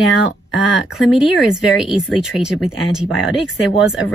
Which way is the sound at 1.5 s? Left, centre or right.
Centre.